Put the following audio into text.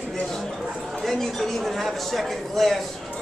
This, then you can even have a second glass.